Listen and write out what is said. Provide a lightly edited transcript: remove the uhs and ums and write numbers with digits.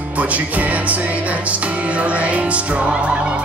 But you can't say that steel ain't strong.